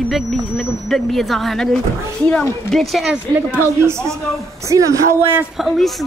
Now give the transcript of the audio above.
Big B's, nigga. Big B is out here, nigga. See them bitch ass nigga police? See them hoe ass police?